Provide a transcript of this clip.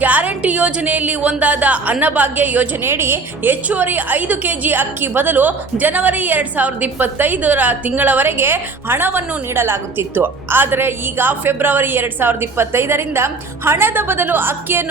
Guarantee ಯೋಜನೆಯಲ್ಲಿ ಒಂದಾದ ಅನ್ನಭಾಗ್ಯ ಯೋಜನೆಯಡಿ ಹೆಚ್ಚುವರಿ 5 ಕೆಜಿ ಅಕ್ಕಿ ಬದಲು ಜನವರಿ 2025ರ ತಿಂಗಳವರೆಗೆ ಹಣವನ್ನು ನೀಡಲಾಗುತ್ತಿತ್ತು. ಆದರೆ ಈಗ ಫೆಬ್ರವರಿ 2025ರಿಂದ ಹಣದ ಬದಲು ಅಕ್ಕಿಯನ್ನು.